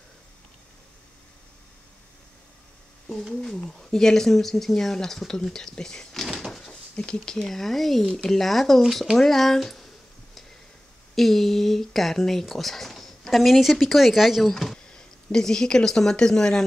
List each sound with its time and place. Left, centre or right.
3.4 s speech: centre
6.2 s door: centre
6.7 s a sound: centre
7.4 s speech: centre
11.1 s speech: centre
14.9 s speech: centre